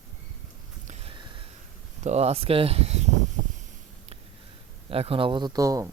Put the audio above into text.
তো আজকে এখন আপাতত।